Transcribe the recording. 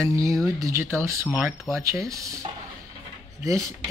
New digital smartwatches. This